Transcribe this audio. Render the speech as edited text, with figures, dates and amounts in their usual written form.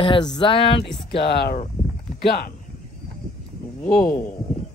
है giant scar gun. वो।